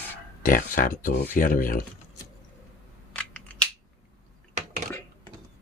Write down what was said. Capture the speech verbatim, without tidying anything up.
แตกสามตัวเทียนเมียง